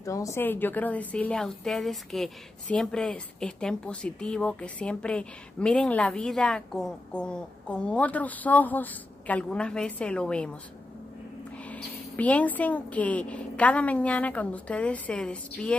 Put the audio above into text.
Entonces yo quiero decirles a ustedes que siempre estén positivos, que siempre miren la vida con otros ojos que algunas veces lo vemos. Piensen que cada mañana cuando ustedes se despiertan,